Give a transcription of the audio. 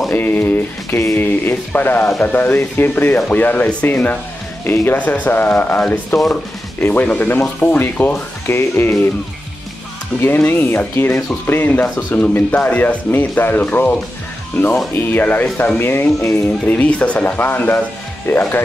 Que es para tratar de siempre de apoyar la escena. Gracias al store, bueno, tenemos público que vienen y adquieren sus prendas, sus indumentarias, metal, rock, ¿no? Y a la vez también entrevistas a las bandas. Acá.